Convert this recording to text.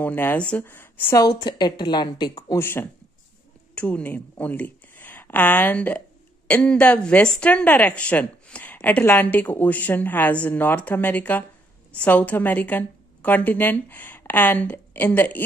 Known as South Atlantic Ocean. Two name only. And in the western direction, Atlantic Ocean has North America, South American continent, and in the